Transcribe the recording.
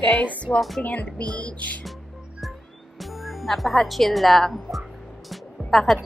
Guys, walking in the beach. Napaka-chill lang. Lakad.